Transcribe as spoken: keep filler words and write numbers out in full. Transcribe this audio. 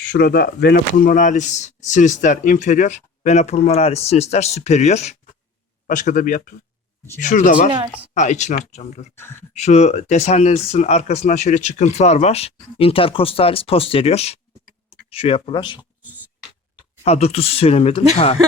Şurada vena pulmonalis sinister inferior, vena pulmonalis sinister superior. Başka da bir yapı. Şurada var. İçini aç. Ha, içini açacağım, dur. Şu descendens'in arkasından şöyle çıkıntılar var. Intercostalis posterior. Şu yapılar. Ha, ductus'u söylemedim. Ha.